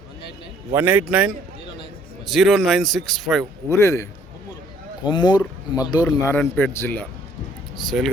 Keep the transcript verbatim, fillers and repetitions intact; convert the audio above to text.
One eight nine zero nine six five. ఊరేది? కొమ్మూర్, Maddur, Narayanpet జిల్లా. Sale.